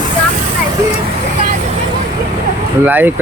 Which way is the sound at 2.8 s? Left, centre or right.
Centre.